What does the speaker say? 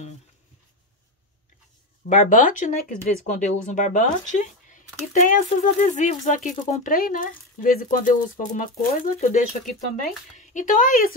barbante, né? Que de vez em quando eu uso um barbante. E tem esses adesivos aqui que eu comprei, né? De vez em quando eu uso pra alguma coisa, que eu deixo aqui também. Então é isso.